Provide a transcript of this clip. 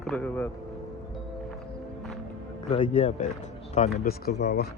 Краєвид. Краєвид, Таня би сказала.